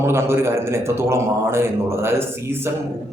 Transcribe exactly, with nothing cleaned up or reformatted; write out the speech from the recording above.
നമ്മൾ കണ്ട ഒരു കാര്യം തന്നെ എത്രത്തോളമാണ് എന്നുള്ളത്. അതായത് സീസൺ.